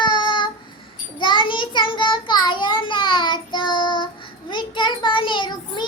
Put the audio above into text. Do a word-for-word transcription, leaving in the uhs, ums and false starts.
जनी संग कायनात, विठ्ठल बने रुक्मिणी.